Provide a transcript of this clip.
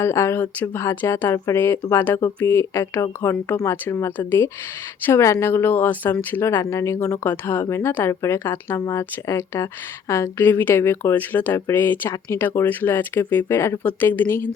আর হচ্ছে ভাজা, তারপরে বাঁধাকপি একটা ঘন্ট মাছের মাথা দিয়ে, সব রান্নাগুলো অসাম ছিল, রান্না নিয়ে কোনো কথা হবে না। তারপরে কাতলা মাছ একটা গ্রেভি টাইপের করেছিল, তারপরে চাটনিটা করেছিল আজকে পেঁপের। আর প্রত্যেক দিনই কিন্তু।